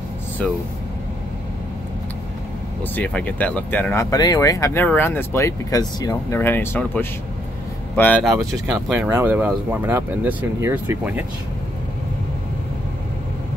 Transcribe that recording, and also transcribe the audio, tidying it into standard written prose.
So we'll see if I get that looked at or not. But anyway, I've never ran this blade because, you know, never had any snow to push. But I was just kind of playing around with it while I was warming up. And this one here is 3-point hitch.